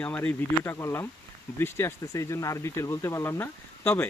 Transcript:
আমার এই ভিডিওটা করলাম। বৃষ্টি আসতেছে, এই জন্য আর ডিটেল বলতে পারলাম না। তবে।